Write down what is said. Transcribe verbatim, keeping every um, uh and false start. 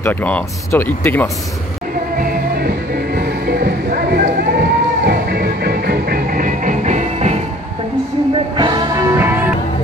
ただきます。ちょっと行ってきます。